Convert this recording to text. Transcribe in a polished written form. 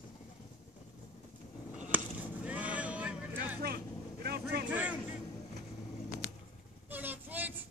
Get out front. Get out front.